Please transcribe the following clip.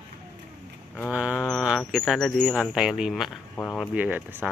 Kita ada di lantai 5, kurang lebih di atas.